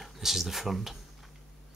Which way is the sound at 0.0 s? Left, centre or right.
Centre.